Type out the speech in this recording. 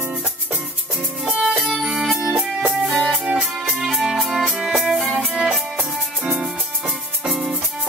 (no speech)